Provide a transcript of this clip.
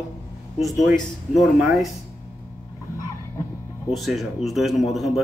Os dois normais, ou seja, os dois no modo humbucker.